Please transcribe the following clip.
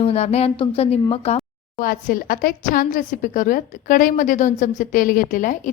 होणार नाही आणि तुमचं निम्मं काम वाचेल. आता एक छान रेसिपी करूयात. कढईमध्ये 2 चमचे तेल घेतलेलं आहे.